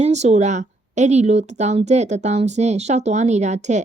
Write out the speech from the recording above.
ဆိုတာအဲ့ဒီလိုတတောင်တက်တတောင်ဆင်းလျှောက်သွားနေတာထက်။